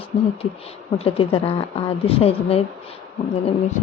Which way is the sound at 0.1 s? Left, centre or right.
Left.